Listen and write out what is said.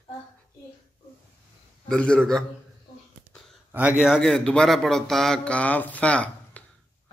जल्दी रुका। आगे आगे दोबारा पढ़ो। ता काफ सा।